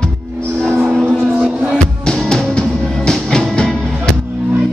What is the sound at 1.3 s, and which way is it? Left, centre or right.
Music, right.